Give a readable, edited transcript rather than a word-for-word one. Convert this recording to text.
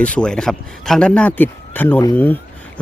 สวยๆนะครับ ทางด้านหน้าติดถนน